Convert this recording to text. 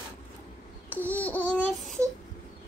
কি এনেছি?